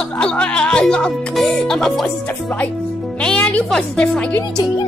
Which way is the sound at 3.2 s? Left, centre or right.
Left.